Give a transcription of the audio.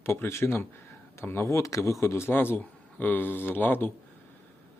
По причинам там наводки, виходу з ладу.